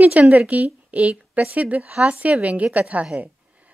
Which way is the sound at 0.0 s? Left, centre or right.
Right.